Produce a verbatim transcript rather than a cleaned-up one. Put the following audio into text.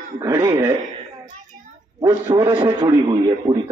घड़ी है वो सूर्य से जुड़ी हुई है पूरी।